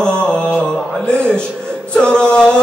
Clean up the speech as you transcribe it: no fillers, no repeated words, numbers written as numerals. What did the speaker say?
ليش ترى؟